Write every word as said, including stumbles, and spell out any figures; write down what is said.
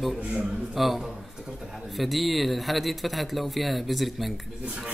آه. افتكرت الحالة دي. فدي الحالة دي اتفتحت لقوا فيها بذرة مانجا.